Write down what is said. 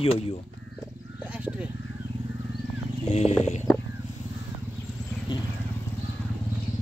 यो। ए।